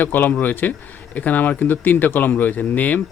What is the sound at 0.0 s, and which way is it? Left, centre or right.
A man's voice, left.